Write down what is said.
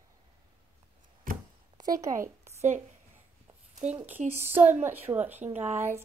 So great. So thank you so much for watching, guys.